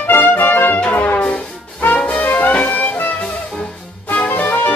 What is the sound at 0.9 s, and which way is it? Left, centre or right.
Music, left.